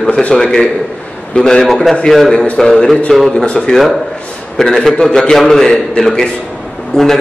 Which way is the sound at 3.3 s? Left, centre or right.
Left.